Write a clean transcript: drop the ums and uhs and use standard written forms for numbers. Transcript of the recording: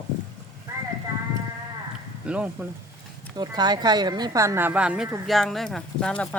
มาแล้วจ้า ลงพุ่น รถขายไข่ค่ะมีผ่านหน้าบ้านมีทุกอย่างเลยค่ะสารพัด